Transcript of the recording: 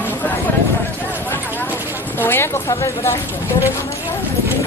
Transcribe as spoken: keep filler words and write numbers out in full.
Te voy a coger del brazo.